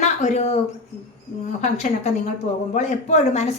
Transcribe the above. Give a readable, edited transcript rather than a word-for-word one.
ഒരു ഫംഗ്ഷനൊക്കെ നിങ്ങൾ പോകുമ്പോൾ എപ്പോഴും മനസ്സിൽ.